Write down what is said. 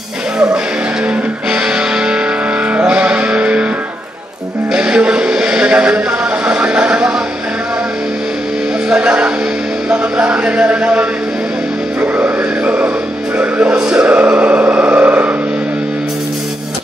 Thank you. Sampai di depan, pas kita coba. Langsung saja lagu terakhir dari kami.